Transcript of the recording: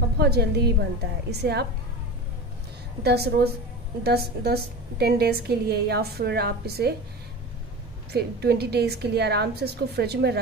और बहुत जल्दी भी बनता है। इसे आप 10 डेज़ के लिए या फिर आप इसे 20 डेज़ के लिए आराम से इसको फ्रिज में रख।